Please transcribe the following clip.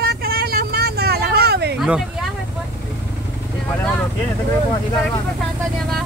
Va a quedar en las manos a la joven. No. Hace viaje, pues. ¿Y cuál lo tiene? ¿Usted cree que puedo vacilar?